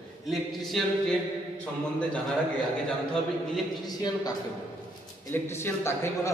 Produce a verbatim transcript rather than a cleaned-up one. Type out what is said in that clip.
Electrician trade সম্বন্ধে জানার আগে আগে জানতে হবে ইলেকট্রিশিয়ান কাকে বলে। ইলেকট্রিশিয়ান তাকেই বলা।